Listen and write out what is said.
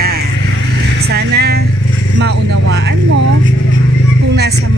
Sana maunawaan mo kung nasa